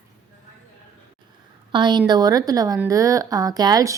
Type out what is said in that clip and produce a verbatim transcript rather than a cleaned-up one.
இந்த உரத்தில் வந்து கால்சியம்.